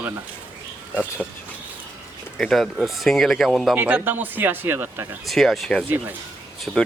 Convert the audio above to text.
না। আচ্ছা আচ্ছা, এটা সিঙ্গেলে কেমন দাম ভাই? এটার দামও 86,000 টাকা। 86,000। জি ভাই। আচ্ছা।